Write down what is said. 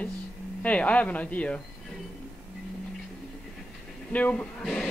Hey, I have an idea. Noob.